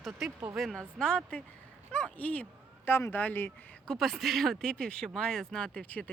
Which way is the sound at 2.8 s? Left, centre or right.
Left.